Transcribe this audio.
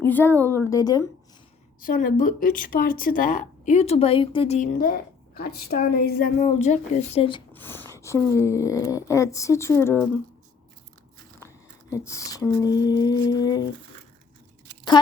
Güzel olur dedim. Sonra bu 3 partı da YouTube'a yüklediğimde kaç tane izleme olacak göstereceğim. Şimdi evet, seçiyorum. Evet, şimdi.